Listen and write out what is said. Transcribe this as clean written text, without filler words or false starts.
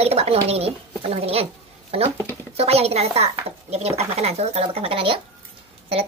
Kita buat penuh macam ni, penuh macam ni kan. Penuh. So payah kita nak letak dia punya bekas makanan. So kalau bekas makanan dia, saya